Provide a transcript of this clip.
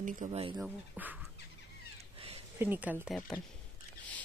नहीं कब आएगा वो। फिर निकलते हैं अपन।